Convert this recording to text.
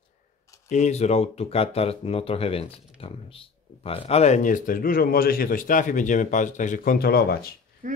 I z Road to Qatar no trochę więcej. Tam jest parę, ale nie jest też dużo. Może się coś trafi, będziemy także kontrolować.